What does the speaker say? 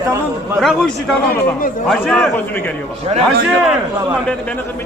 Tamam. Bırak o işi tamam. Hacı. Gözümü geliyor bak. Hacı. Tamam beni.